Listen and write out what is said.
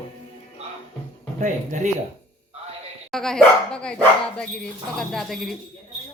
कुठे आहे? घरी का? बघा हे, बघा इथे दादागिरी, बघा दादागिरी.